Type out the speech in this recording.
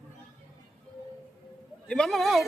Yung mama mo.